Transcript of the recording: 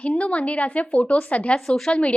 हिंदू मंदिराचे फोटो सध्या social media.